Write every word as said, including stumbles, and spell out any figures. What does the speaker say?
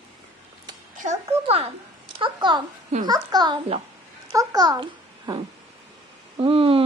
हकम हकम हकम लो। हकम। हाँ। हम्म।